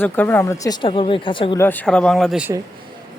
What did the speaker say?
করবেন। আমরা চেষ্টা করবো এই খাঁচাগুলো সারা বাংলাদেশে।